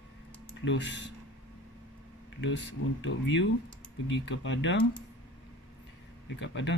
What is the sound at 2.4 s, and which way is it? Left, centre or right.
Speech, left.